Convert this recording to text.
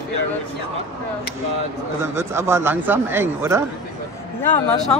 Also dann wird es aber langsam eng, oder? Ja, mal schauen.